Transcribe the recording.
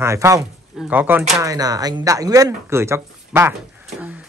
Hải Phòng. Có con trai là anh Đại Nguyễn gửi cho bà.